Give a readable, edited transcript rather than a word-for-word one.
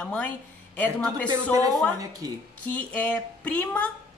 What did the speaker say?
Mãe é de uma tudo pelo pessoa telefone aqui. Que é prima.